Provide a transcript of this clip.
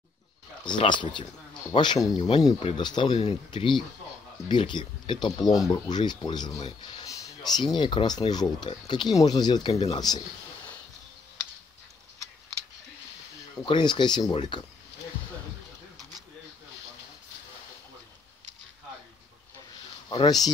Здравствуйте! Вашему вниманию предоставлены три бирки. Это пломбы, уже использованные. Синяя, красная и желтая. Какие можно сделать комбинации? Украинская символика. Россия.